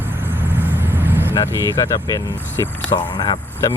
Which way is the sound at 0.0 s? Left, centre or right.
Right.